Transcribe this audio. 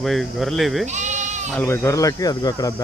40 గొర్రెలు ఇవి. 40 గొర్రెలకి అదిగో అక్కడ.